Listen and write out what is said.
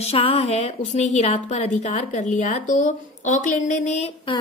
शाह है उसने हिरात पर अधिकार कर लिया। तो ऑकलैंडे ने